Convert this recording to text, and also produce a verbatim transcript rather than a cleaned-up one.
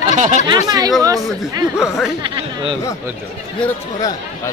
म सिङ्गल है। मेरो छोरा।